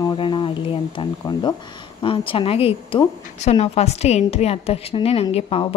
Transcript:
ನೋಡೋಣ ಇಲ್ಲಿ ಅಂತ ಅಂದ್ಕೊಂಡು ಚೆನ್ನಾಗೇ ಇತ್ತು. ಸೊ ನಾವು ಫಸ್ಟ್ ಎಂಟ್ರಿ ಆದ ತಕ್ಷಣವೇ ನನಗೆ ಪಾವ್.